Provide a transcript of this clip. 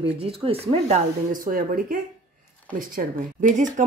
Veggies को इसमें डाल देंगे सोया बड़ी के मिक्सचर में। वेजीज कम।